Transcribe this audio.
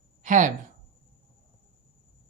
Have.